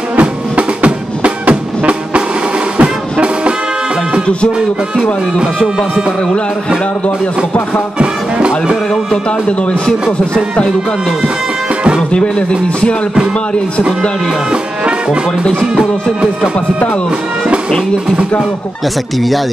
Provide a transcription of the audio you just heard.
La institución educativa de educación básica regular Gerardo Arias Copaja alberga un total de 960 educandos en los niveles de inicial, primaria y secundaria, con 45 docentes capacitados e identificados con... Las actividades.